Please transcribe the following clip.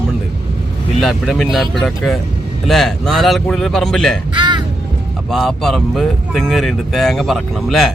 പറമ്പുണ്ട്, പില്ലാപ്പിടെ മിന്നാപ്പിടെ ഒക്കെ അല്ലേ? നാലാൾ കൂടുതൽ പറമ്പില്ലേ? അപ്പൊ ആ പറമ്പ് തെങ്ങേറിയുണ്ട്, തേങ്ങ പറക്കണം അല്ലേ?